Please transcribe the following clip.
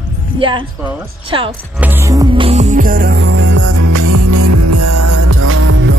Yeah. 4 hours. Ciao. You got a whole other meaning, I don't know.